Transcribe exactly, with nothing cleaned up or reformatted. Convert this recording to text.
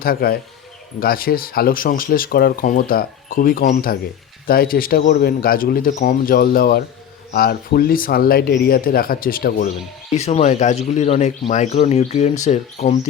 থাকায় গাছের সালোক সংশ্লেষ করার ক্ষমতা খুবই কম থাকে। তাই চেষ্টা করবেন গাছগুলিতে কম জল দেওয়ার আর ফুললি সানলাইট এরিয়াতে রাখার চেষ্টা করবেন। এই সময় গাছগুলির অনেক মাইক্রো নিউট্রিয়েন্টসের কমতি।